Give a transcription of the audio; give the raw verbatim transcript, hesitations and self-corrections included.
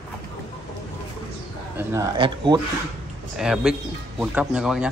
Đây là S-Good Epic World Cup nha các bác nhé.